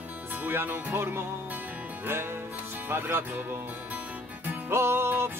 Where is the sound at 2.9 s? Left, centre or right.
Right.